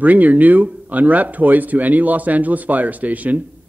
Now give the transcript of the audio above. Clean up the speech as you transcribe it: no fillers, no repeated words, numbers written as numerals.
Bring your new, unwrapped toys to any Los Angeles fire station.